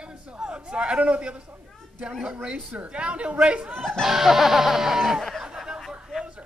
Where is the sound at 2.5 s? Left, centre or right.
Right.